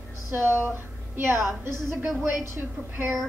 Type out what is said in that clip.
So yeah, this is a good way to prepare.